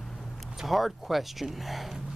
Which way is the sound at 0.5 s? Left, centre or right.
Centre.